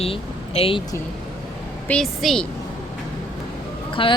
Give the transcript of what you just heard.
A D. B C. 가면.